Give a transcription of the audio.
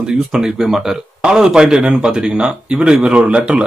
வந்து யூஸ் பண்ணிருக்கவே மாட்டாரு. நாலாவது பாயிண்ட் என்னன்னு பாத்துட்டீங்கன்னா, இவரோட லெட்டர்ல